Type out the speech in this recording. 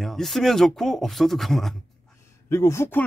있으면 좋고 없어도 그만. 그리고 훅 홀.